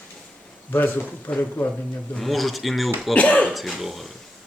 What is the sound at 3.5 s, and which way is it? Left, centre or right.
Speech, centre.